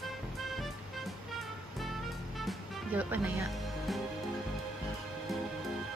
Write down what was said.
เยอะไปไหมอะ